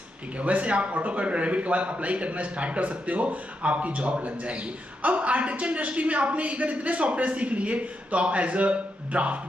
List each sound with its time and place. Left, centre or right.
0.4 s a man's voice: right